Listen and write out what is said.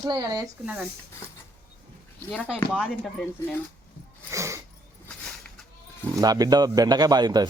ఇలా వేసుకున్నా కానీ బీరకాయ బాగా తింటా ఫ్రెండ్స్ నేను. నా బిడ్డ బెండకాయ బాగా తింటుంది.